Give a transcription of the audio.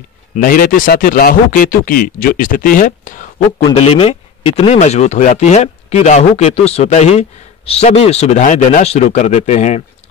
नहीं रहती। साथ ही राहु केतु की जो स्थिति है वो कुंडली में इतनी मजबूत हो जाती है कि राहु केतु स्वतः ही सभी सुविधाएं देना शुरू कर देते हैं।